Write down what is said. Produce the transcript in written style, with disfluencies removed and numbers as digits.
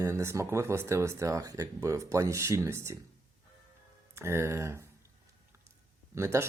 Не смакових властивостях, якби в плані щільності. Не те, що